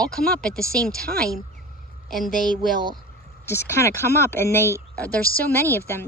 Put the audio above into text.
All come up at the same time, and they will just kind of come up, and there's so many of them.